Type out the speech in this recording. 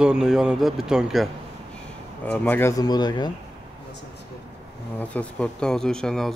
Yonida betonka magazin bor ekan. Asal Sportda hozir o'shani.